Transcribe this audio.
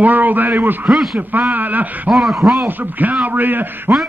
World that he was crucified on a cross of Calvary, went